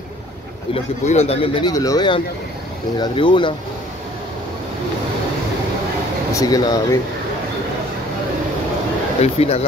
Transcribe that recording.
Y los que pudieron también venir, que lo vean desde la tribuna. Así que nada, miren. El fin acá.